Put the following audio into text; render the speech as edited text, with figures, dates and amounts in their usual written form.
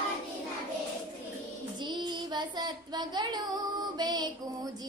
ಜೀವಸತ್ವಗಳು ಬೇಕು.